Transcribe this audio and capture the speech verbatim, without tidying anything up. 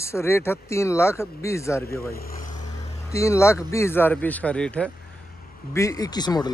Rate है तीन लाख बीस हजार रुपये भाई, तीन लाख बीस हजार रुपये इसका रेट है, बी इक्कीस मॉडल।